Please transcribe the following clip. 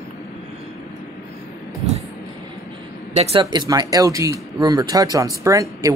Next up is my LG Roomba Touch on Sprint. It